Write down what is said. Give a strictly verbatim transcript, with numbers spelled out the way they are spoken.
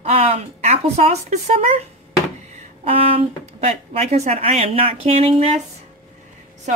um, applesauce this summer. Um, but like I said, I am not canning this. So.